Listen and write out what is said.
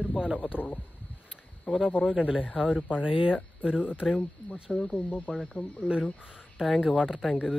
ഒരു പാലം അത്രേ ഉള്ളൂ. അപ്പോൾ അതാ പുറകെ കണ്ടില്ലേ, ആ ഒരു പഴയ ഒരു എത്രയും വർഷങ്ങൾക്ക് മുമ്പ് പഴക്കം ഉള്ളൊരു tank, water tank. ഇത്.